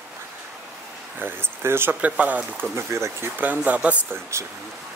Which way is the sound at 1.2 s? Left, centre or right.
Right.